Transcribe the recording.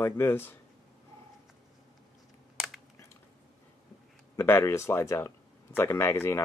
Like this, the battery just slides out. It's like a magazine.